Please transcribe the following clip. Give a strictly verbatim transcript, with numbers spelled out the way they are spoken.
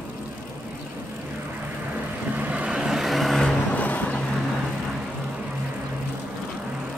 (no speech)